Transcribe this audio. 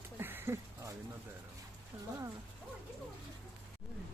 А, він на дерево. А.